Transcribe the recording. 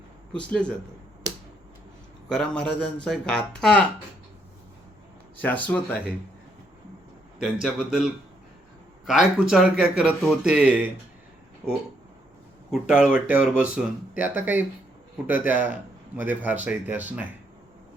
पुसले जातात. तुकाराम महाराजांचा गाथा शाश्वत आहे. त्यांच्याबद्दल काय कुचाळक्या करत होते कुटाळवट्ट्यावर बसून, ते आता काही कुठं त्यामध्ये फारसा इतिहास नाही.